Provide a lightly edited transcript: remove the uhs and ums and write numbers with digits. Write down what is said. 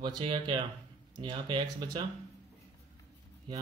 बचेगा क्या, यहाँ पे x बचा, यहाँ।